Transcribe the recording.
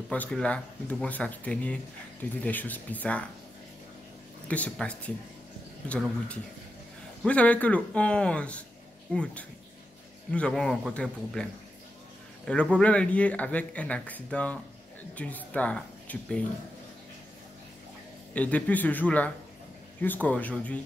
Je pense que là, nous devons s'abstenir de dire des choses bizarres. Que se passe-t-il? Nous allons vous dire. Vous savez que le 11 août, nous avons rencontré un problème. Et le problème est lié avec un accident d'une star du pays. Et depuis ce jour-là, jusqu'à aujourd'hui,